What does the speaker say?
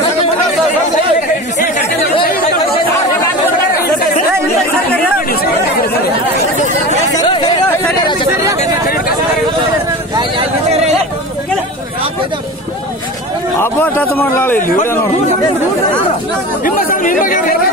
ಅಬ್ಬ ಟಚ್ ಮಾಡ್ಲಾಳ ಇಲ್ಲಿ ವಿಡಿಯೋ ನೋಡಿ.